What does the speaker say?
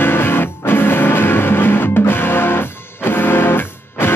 (no speech)